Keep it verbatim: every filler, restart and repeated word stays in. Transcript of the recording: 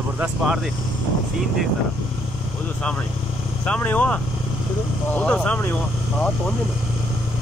जबरदस्त पहाड़ देख, सीन देख जरा। उधर सामने सामने हो, उधर सामने हो। हाँ तो।